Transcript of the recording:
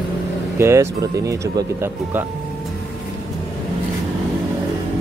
Oke, seperti ini, coba kita buka.